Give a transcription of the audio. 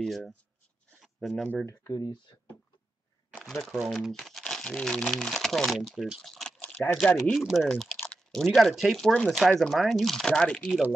The numbered goodies, the chromes, the chrome inserts. Guys got to eat, man. When you got a tapeworm the size of mine, you got to eat a lot.